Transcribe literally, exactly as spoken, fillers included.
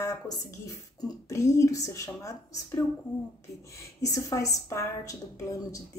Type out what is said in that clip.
Conseguir cumprir o seu chamado, não se preocupe. Isso faz parte do plano de Deus.